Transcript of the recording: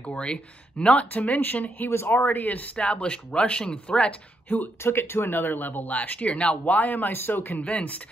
Not to mention, he was already an established rushing threat who took it to another level last year. Now, why am I so convinced